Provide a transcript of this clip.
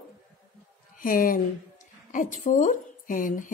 Hen. H for hen.